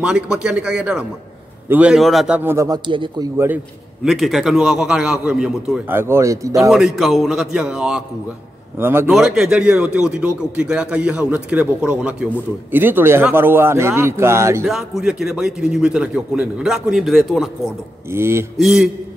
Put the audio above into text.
Makĩanĩkage ndarama. Rĩu we nĩũrona ta mũthamaki angĩkũigua rĩu? Nĩkĩ kaĩ kanua gakwa karĩ ga kũgemia mũtwe? Angĩkorwo rĩtinda. Kanua nĩ ikahũ na gatiagaga wa kuga. Mũthamaki. No reke njarie we ũtige gũtinda ũkĩngayakaia hau na ti kĩremba ũkoragwo nakĩo mũtwe. Ithuĩ tũrĩ ahe marũa nĩ thirikari. Ndĩrakwĩrire kĩremba gĩkĩ nĩ nyumĩte nakĩo kũnene. Na ndĩrakwĩrire ndĩretwo na kondo. Ĩĩ. Ĩĩ.